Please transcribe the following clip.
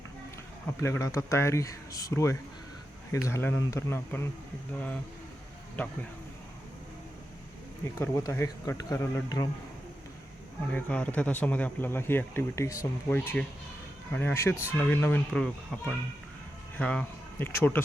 आपल्याकडं आता तयारी सुरू आहे. हे झाल्यानंतर ना आपण एकदा टाकूया. हे करवत आहे कट करायला ड्रम आणि एका अर्ध्या तासामध्ये आपल्याला ही ॲक्टिव्हिटी संपवायची आहे. आणि असेच नवीन नवीन प्रयोग आपण ह्या एक छोटंसं.